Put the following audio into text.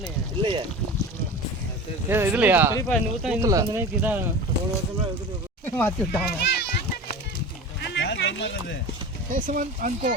இல்லையே. இதுலையா? மாற்றி விட்டாங்க. கேசவன் அன்கோ.